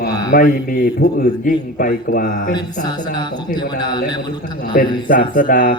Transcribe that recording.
ไม่มีผู้อื่นยิ่งไปกว่า เป็นศาสดาของเทวดาและมนุษย์ทั้งหลาย เป็นศาสดา